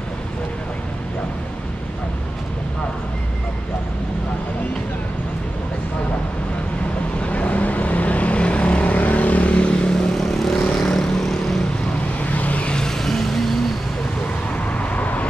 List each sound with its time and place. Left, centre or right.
7.2 s vehicle: left; by 11.6 s centre
12.2 s vehicle: left
12.6 s vehicle: centre
14.7 s vehicle: left